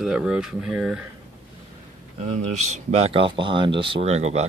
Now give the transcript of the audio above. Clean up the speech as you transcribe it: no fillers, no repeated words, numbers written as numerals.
That road from here, and then there's back off behind us, so we're gonna go back.